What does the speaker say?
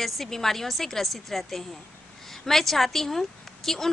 जैसी बीमारियों से ग्रसित रहते हैं। मैं चाहती हूँ कि उन।